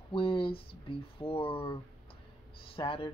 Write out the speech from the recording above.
Quiz before Saturday.